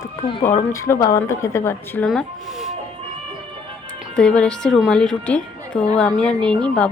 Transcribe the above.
তো খুব গরম ছিল, বাবান তো খেতে পারছিল না। তো এবার এসছে রুমালি রুটি, তো আমি আর নিইনি, বাবা।